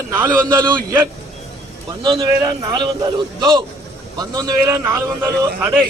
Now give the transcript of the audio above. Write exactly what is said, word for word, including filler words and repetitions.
నాలుగు వందలు ఎక్ పంతొమ్మిది వేల నాలుగు వందలు దో పంతొమ్మిది వేల నాలుగు వందలు అడై.